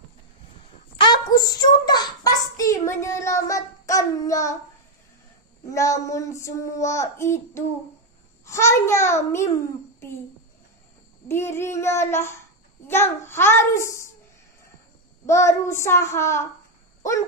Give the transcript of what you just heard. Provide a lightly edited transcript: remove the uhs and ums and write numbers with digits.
Aku sudah pasti menyelamatkannya. Namun semua itu hanya mimpi. Dirinya lah yang harus berusaha.